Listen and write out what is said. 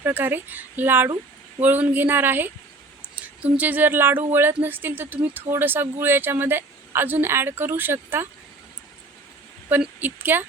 प्रकारे लाडू वळून घेणार आहे. तुमचे जर लाडू वळत नसतील तर तुम्ही थोडासा गूळ याच्यामध्ये अजून ॲड करू शकता, पण इतक्या.